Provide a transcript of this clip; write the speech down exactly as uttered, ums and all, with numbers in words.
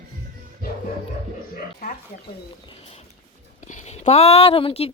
ครับอย่าเปิด ป้าเธอมันกิน